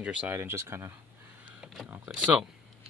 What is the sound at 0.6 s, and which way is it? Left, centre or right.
Speech, right.